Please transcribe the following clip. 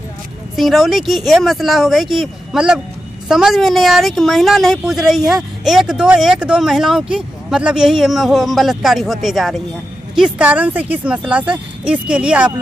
सिंगरौली की ये मसला हो गई कि मतलब समझ में नहीं आ रही कि महिला नहीं पूछ रही है, एक दो महिलाओं की मतलब यही बलात्कारी होते जा रही है। किस कारण से, किस मसला से, इसके लिए आप।